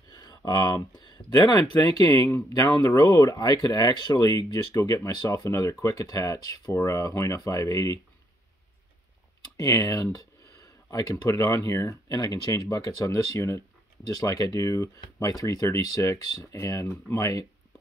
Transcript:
Then I'm thinking down the road, I could actually just go get myself another quick attach for a Hoyna 580. And I can put it on here, and I can change buckets on this unit just like I do my 336 and my